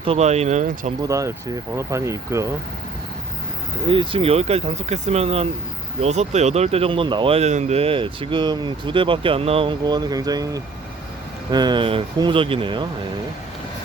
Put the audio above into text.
오토바이는 전부 다 역시 번호판이 있고요. 지금 여기까지 단속했으면 한 6대, 8대 정도는 나와야 되는데 지금 2대밖에 안 나온 거는 굉장히 고무적이네요. 예.